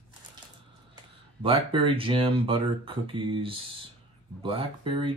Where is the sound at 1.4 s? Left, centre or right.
Centre.